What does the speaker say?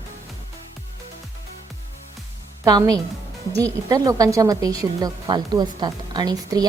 कामे जी इतर लोकांच्या मते क्षुल्लक, फालतू असतात आणि स्त्रिया.